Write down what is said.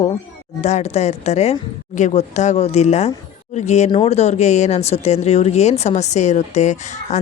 ಒದ್ದಾಡ್ತಾ ಇರ್ತಾರೆ, ಅವ್ರಿಗೆ ಗೊತ್ತಾಗೋದಿಲ್ಲ. ಇವ್ರಿಗೆ ನೋಡಿದವ್ರಿಗೆ ಏನು ಅನಿಸುತ್ತೆ ಅಂದರೆ ಇವ್ರಿಗೆ ಏನು ಸಮಸ್ಯೆ ಇರುತ್ತೆ.